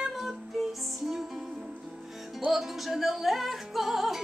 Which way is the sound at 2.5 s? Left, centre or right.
Centre.